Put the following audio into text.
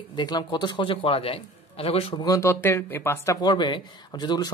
দেখলাম কত সহজে করা যায়। আশা করি সমীকরণ তত্ত্বের এই পাঁচটা পর্বে যতগুলো।